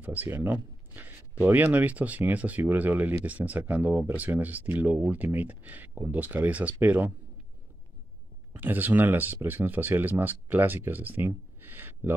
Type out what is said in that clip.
Facial, ¿no? Todavía no he visto si en estas figuras de All Elite estén sacando versiones estilo Ultimate con dos cabezas, pero esta es una de las expresiones faciales más clásicas de Sting. La